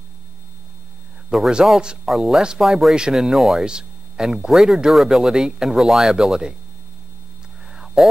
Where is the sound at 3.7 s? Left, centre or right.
Centre.